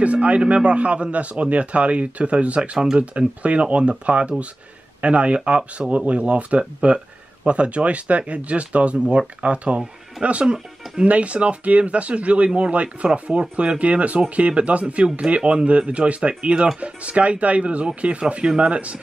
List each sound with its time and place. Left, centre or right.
0.0 s speech: right
11.1 s speech: right